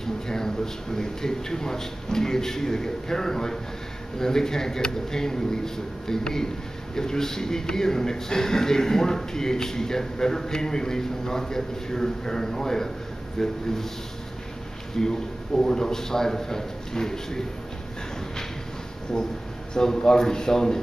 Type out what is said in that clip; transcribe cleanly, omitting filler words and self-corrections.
In cannabis, when they take too much THC, they get paranoid, and then they can't get the pain relief that they need. If there's CBD in the mix, they can take more THC, get better pain relief, and not get the fear and paranoia that is the overdose side effect of THC. Well, so we've already shown that.